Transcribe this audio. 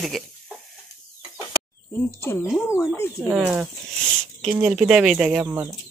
ಕಿಂಜಲ್ ಪಿದ ಬೈದಾಗೆ ಅಮ್ಮನ.